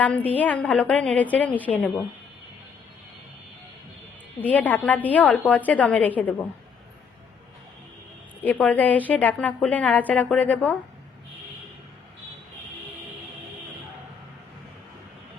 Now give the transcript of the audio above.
দিয়ে আমি ভালো করে নেড়ে চেড়ে মিশিয়ে নেব। দিয়ে ঢাকনা দিয়ে অল্প আঁচে দমে রেখে দেব। এ পর্যায়ে এসে ঢাকনা খুলে নাড়াচাড়া করে দেব।